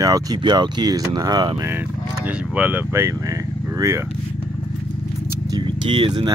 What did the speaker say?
Y'all keep y'all kids in the house, man. This your boy Lil Faye, man. For real. Keep your kids in the